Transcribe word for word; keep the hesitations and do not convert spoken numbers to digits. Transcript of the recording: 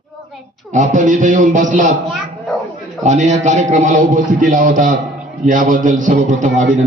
आपण इथे येऊन बसलात आणि या कार्यक्रमाला उपस्थिती लावत आहात, याबद्दल सर्वप्रथम अभिनंदन.